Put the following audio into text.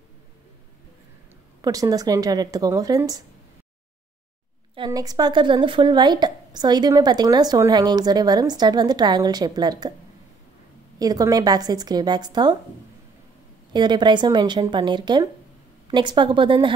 பிடிச்சிருந்த screenshot எடுத்துக்கோங்க friends. And next பார்க்குறது வந்து full white. So இதுவுமே பார்த்தீங்கன்னா ஸ்டோன் ஹேங்கிங்ஸோடய வரும். ஸ்டட் வந்து ட்ரையாங்கிள் ஷேப்பில் இருக்குது. இதுக்குமே back side screw packs தான். இதோடைய ப்ரைஸும் மென்ஷன் பண்ணியிருக்கேன். நெக்ஸ்ட் பார்க்க போது வந்து.